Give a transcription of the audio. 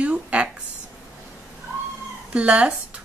2x plus